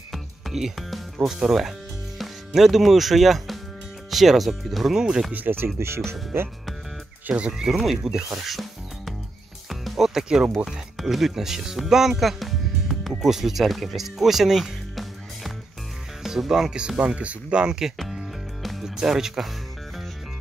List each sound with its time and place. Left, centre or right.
0.1 s music: centre
1.2 s speech: centre
5.3 s speech: right
5.8 s speech: right
7.2 s speech: right
7.5 s speech: centre
9.7 s music: centre
10.6 s speech: centre
16.7 s speech: centre
18.6 s music: centre
18.9 s speech: centre